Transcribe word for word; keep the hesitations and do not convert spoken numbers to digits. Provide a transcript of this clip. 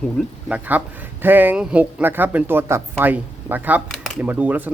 หุนนะครับ แทงหกนะครับเป็นตัวตัดไฟนะครับเดี๋ยวมาดูลักษณะ